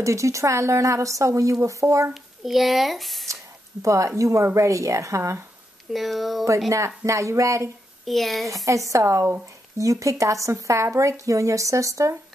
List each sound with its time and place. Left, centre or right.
0.0 s speech: right
2.4 s speech: centre
3.8 s speech: right
5.9 s speech: centre
7.1 s speech: right
8.0 s speech: centre
8.6 s speech: right